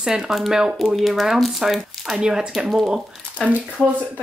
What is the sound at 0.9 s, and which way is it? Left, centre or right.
Speech, centre.